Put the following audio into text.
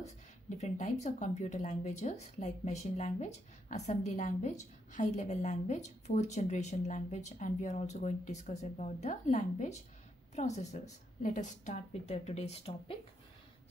Different types of computer languages like machine language, assembly language, high level language, fourth generation language, and we are also going to discuss about the language processors. Let us start with today's topic.